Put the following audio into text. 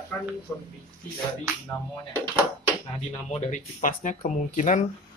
Kan kondisi dari dinamonya. Nah, dinamo dari kipasnya kemungkinan